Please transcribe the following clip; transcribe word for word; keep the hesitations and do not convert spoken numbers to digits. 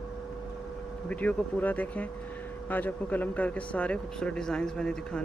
Video को पूरा देखें। आज आपको कलमकार के सारे खूबसूरत डिज़ाइंस मैंने दिखाने।